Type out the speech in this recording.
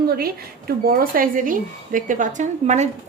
সুন্দরী, একটু বড় সাইজেরই দেখতে পাচ্ছেন, মানে।